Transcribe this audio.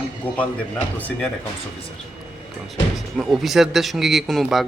Gopal Debnath, ও senior accounts officer. মানে অফিসারদের সঙ্গে কি কোনো বাগ?